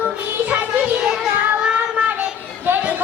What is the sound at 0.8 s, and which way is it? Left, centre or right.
Child singing, centre.